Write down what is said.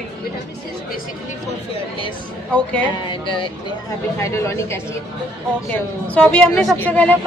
Vitamin C is basically for fairness. Okay. And they have hyaluronic acid. Okay. So अभी हमने सबसे पहले।